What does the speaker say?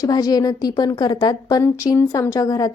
भाजी आहे ना ती पण करतात, पण चिंच आमच्या घरात.